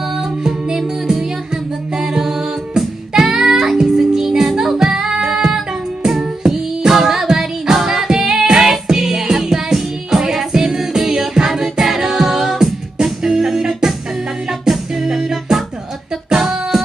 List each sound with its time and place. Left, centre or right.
0.5 s music: centre
11.8 s a capella: centre
12.9 s music: right
15.0 s music: centre